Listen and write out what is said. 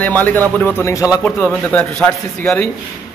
মালিকানা পরিবর্তন ইনশাল্লাহ করতে পারবেন। দেখুন 160 সিসি গাড়ি।